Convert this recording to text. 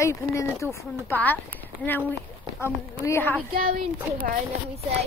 Opening the door from the back, and then we go into her and then we say,